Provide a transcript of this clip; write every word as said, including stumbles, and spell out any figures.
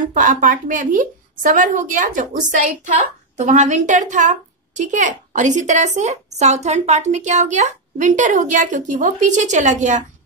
Part में अभी summer हो गया, जब उस साइड था तो वहां विंटर था, ठीक है। और इसी तरह से साउथर्न पार्ट में क्या हो गया, विंटर हो गया, क्योंकि वो पीछे चला गया।